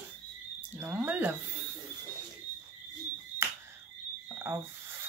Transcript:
No, my love. I've